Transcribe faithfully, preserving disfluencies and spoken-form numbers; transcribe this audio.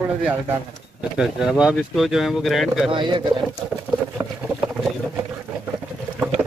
थोड़ा ज़्यादा डालना। अच्छा अच्छा, अब आप इसको जो है वो ग्राइंड कर हाँ, ये ग्राइंड।